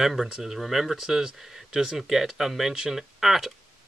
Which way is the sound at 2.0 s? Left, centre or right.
Centre.